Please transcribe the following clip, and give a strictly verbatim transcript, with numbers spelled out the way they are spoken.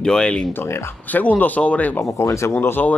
Joelinton era. Segundo sobre, vamos con el segundo sobre.